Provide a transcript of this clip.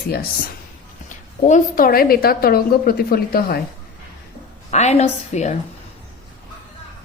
কোন স্তরে বেতার তরঙ্গ প্রতিফলিত হয়? আয়নোস্ফিয়ার।